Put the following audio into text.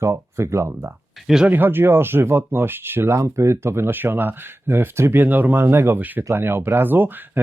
To wygląda. Jeżeli chodzi o żywotność lampy, to wynosi ona w trybie normalnego wyświetlania obrazu.